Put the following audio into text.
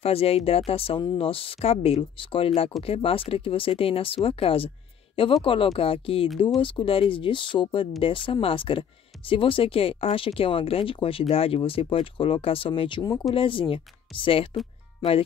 Fazer a hidratação nos nossos cabelos. Escolhe lá qualquer máscara que você tem na sua casa. Eu vou colocar aqui 2 colheres de sopa dessa máscara. Se você acha que é uma grande quantidade, você pode colocar somente uma colherzinha, certo? Mas